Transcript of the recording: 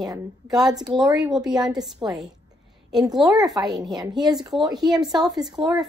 Him, God's glory will be on display. In glorifying him, he himself is glorified.